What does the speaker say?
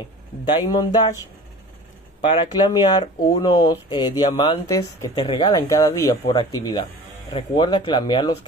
Diamond Dash para clamear unos diamantes que te regalan cada día por actividad. Recuerda clamearlos.